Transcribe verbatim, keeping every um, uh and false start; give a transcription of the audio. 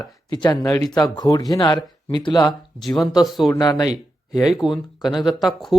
तिच्या नरडीचा घोट घेणार, मी तुला जिवंत सोडणार नाही. हे ऐकून कनकदत्ता खूप.